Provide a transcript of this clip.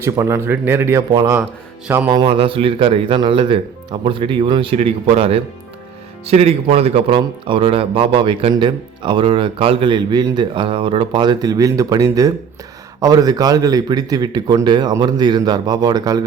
பண்ணலான்னு சொல்லிட்டு நேரடியாக போகலாம், ஷாமாவும் அதான் சொல்லியிருக்காரு, இதான் நல்லது அப்படின்னு சொல்லிட்டு இவரும் ஷீரடிக்கு போகிறாரு. ஷீரடிக்கு போனதுக்கப்புறம் அவரோட பாபாவை கண்டு அவரோட கால்களில் வீழ்ந்து, அவரோட பாதத்தில் வீழ்ந்து பணிந்து அவரது கால்களை பிடித்து விட்டு கொண்டு அமர்ந்து இருந்தார். பாபாவோட கால்கள்.